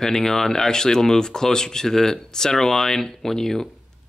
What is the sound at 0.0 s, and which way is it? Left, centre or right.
Speech, centre.